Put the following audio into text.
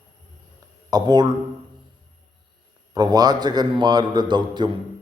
അപ്പോൾ പ്രവാചകന്മാരുടെ ദൗത്യം.